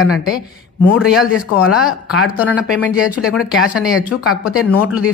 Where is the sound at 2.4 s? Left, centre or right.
Centre.